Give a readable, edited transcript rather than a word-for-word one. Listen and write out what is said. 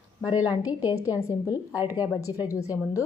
మరి ఇలాంటి tasty and simple అరటికాయ బజ్జీ ఫ్రై చూసే ముందు.